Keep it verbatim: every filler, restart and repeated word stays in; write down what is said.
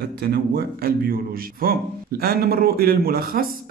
التنوع البيولوجي. فهم؟ الآن نمر إلى الملخص.